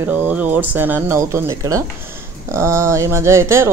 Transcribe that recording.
రోజు ఓట్స్ అని నవ్వుతుంది ఇక్కడ. ఈ మధ్య అయితే.